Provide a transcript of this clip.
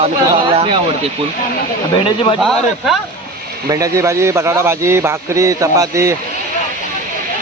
आवडते फुल. भेंड्याची भाजी. भेंड्याची भाजी, बटाटा भाजी, भाकरी, चपाती.